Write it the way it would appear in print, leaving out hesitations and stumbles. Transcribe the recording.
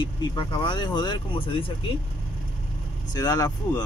Y para acabar de joder, como se dice aquí, se da la fuga.